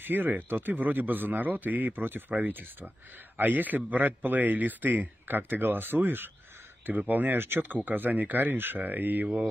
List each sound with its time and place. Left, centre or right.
0.0 s a man's voice: right